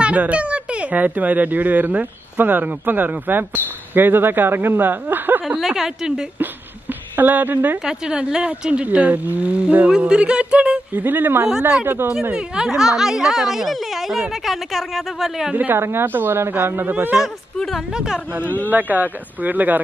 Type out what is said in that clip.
എന്താ പറയാ, ഹാറ്റ് മാതിരി അടിപൊളി വരുന്നത്. ഇപ്പം കറങ്ങും, ഇപ്പം കറങ്ങും. ഫാൻ ഗൈസ് അതാ കറങ്ങുന്ന. നല്ല കാറ്റുണ്ട്, നല്ല കാറ്റുണ്ട്, കാറ്റുണ്ട്, നല്ല കാറ്റുണ്ട് ട്ടോ. എന്തൊരു കാറ്റാണ്. ഇതിലില്ലേ മല്ലായിട്ടാ തോന്നുന്നത്. ഇതില് മല്ല കറങ്ങാ. ഇതില് കറങ്ങാത്ത പോലെയാണ് കാണുന്നത്. പക്ഷെ സ്പീഡ് നല്ല കറങ്ങുന്നുണ്ട്. നല്ല സ്പീഡിൽ.